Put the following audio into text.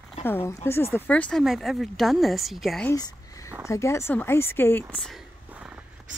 Oh, this is the first time I've ever done this, you guys. So I got some ice skates.